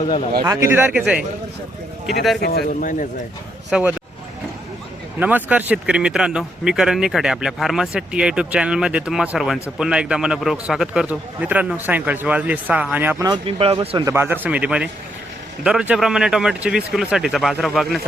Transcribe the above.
हा किती तारखेचा आहे? किती तारखेचा आहे? 2 महिन्याचा आहे. 2.25. नमस्कार शेतकरी मित्रांनो, मी करण निखाडे आपल्या फार्मासेट या यूट्यूब चॅनलमध्ये तुम्हा सर्वांचं पुन्हा एकदा मनपूर्वक स्वागत करतो. मित्रांनो, सायंकाळचे वाजले 6 आणि आपण आहोत पिंपळगाव बसवंत बाजार समितीमध्ये. दररोजच्या प्रमाणे टोमॅटोचे 20 किलोसाठीचा बाजार बघण्यासाठी.